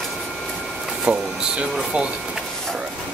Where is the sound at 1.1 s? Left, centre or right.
Right.